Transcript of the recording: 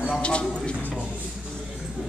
La parole.